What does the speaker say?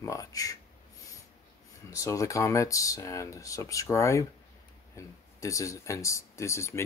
Much. So the comments and subscribe. And this is.